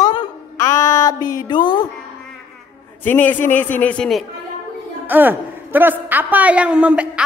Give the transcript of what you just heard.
Abidu. Sini, sini, sini, sini. Terus apa yang